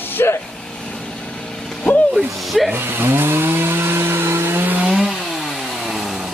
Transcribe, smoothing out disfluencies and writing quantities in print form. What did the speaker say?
Shit! Holy shit!